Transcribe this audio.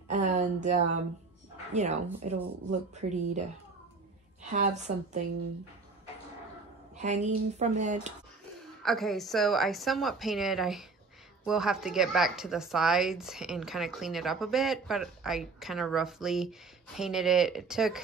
And, you know, it'll look pretty to have something hanging from it. Okay, so I somewhat painted. I will have to get back to the sides and kind of clean it up a bit, but I kind of roughly painted it. It took